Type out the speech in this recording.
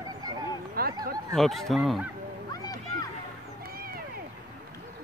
Oh putain.